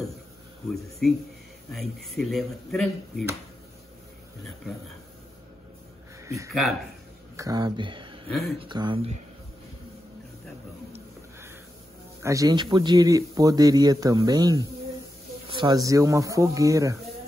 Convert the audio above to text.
Coisa assim, aí você leva tranquilo lá pra lá. E cabe? Cabe. Hã? Cabe. Então tá bom. A gente poderia também fazer uma fogueira.